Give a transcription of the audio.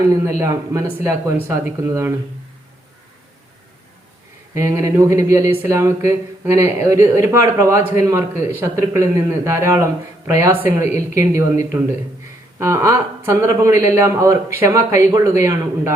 നിന്നെല്ലാം മനസ്സിലാക്കുവാൻ സാധിക്കുന്നതാണ്. അങ്ങനെ നൂഹ് നബി അലൈഹി സ്വലാമക്ക്, അങ്ങനെ ഒരുപാട് പ്രവാചകന്മാർക്ക് ശത്രുക്കളിൽ നിന്ന് ധാരാളം പ്രയാസങ്ങൾ ഏൽക്കേണ്ടി വന്നിട്ടുണ്ട്. ആ സന്ദർഭങ്ങളിലെല്ലാം അവർ ക്ഷമ കൈകൊള്ളുകയാണ്.